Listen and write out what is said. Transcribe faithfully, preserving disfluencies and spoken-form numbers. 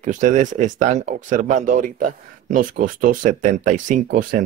Que ustedes están observando ahorita nos costó setenta y cinco centavos.